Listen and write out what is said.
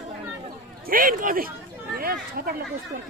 केन कर दे। ए, छापर लगो उसको।